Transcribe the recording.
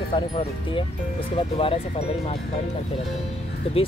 Flowering थोड़ा रुकती है, उसके बाद दोबारा से फरवरी मार्च फ्लावरिंग करते रहते हैं। तो 20